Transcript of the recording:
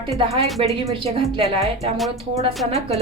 ते 10 एक बेडगी मिरच्या घातलेला आहे, त्यामुळे थोडासा ना कलर.